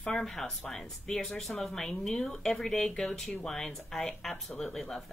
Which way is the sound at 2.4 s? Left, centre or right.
Centre.